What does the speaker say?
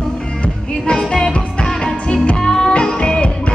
Quizás te gusta la chica del